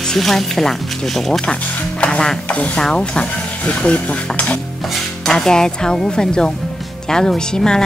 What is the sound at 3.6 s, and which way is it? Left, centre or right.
Cutlery, left.